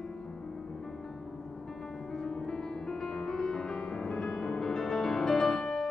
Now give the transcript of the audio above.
(no speech)